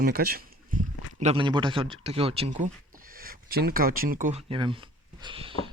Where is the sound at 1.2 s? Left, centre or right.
Centre.